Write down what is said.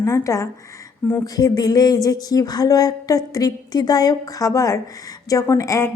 রান্নাটা মুখে দিলেই যে কী ভালো একটা তৃপ্তিদায়ক খাবার, যখন এক।